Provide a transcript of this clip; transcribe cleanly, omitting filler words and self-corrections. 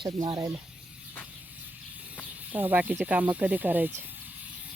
औषध मारायला. तेव्हा बाकीचे कामं कधी करायचे?